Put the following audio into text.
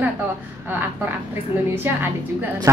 Atau aktor aktris Indonesia ada juga lah.